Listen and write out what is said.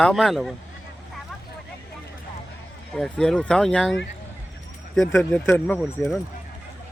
าวมาแล้วบ่ อยากเสียลูกสาวยัง เจนเทินเจนเทินมาผลเสียนั่น